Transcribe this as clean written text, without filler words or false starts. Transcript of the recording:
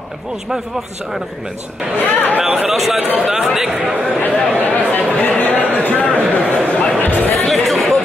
En volgens mij verwachten ze aardig wat mensen. Nou, we gaan afsluiten vandaag, Nick.